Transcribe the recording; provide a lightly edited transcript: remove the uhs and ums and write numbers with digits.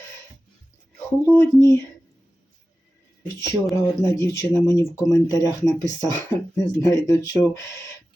Холодні. Вчора одна дівчина мені в коментарях написала, не знаю до чого.